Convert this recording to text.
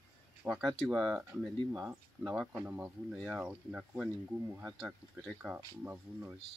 Wakati wamelima na wako na mavuno yao, inakuwa ni ngumu hata kupeleka mavuno.